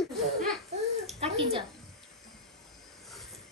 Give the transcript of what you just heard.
काटिन्छ।